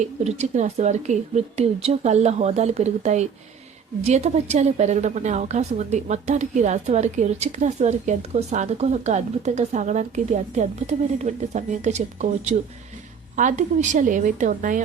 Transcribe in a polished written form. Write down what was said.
వృశ్చిక రాశి వారికి వృత్తి ఉద్యోగాల్లో హోదాలు పెరుగుతాయి. జీతభత్యాలు పెరగడం అనే అవకాశం ఉంది. మొత్తానికి రాశి వారికి, వృశ్చిక రాశి వారికి ఎంతో సానుకూలంగా అద్భుతంగా సాగడానికి ఇది అతి అద్భుతమైనటువంటి సమయంగా చెప్పుకోవచ్చు. ఆర్థిక విషయాలు ఏవైతే ఉన్నాయో